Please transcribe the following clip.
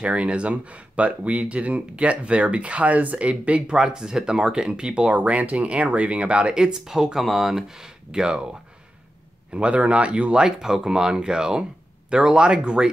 Utilitarianism, but we didn't get there because a big product has hit the market and people are ranting and raving about it. It's Pokémon Go. And whether or not you like Pokémon Go, there are a lot of great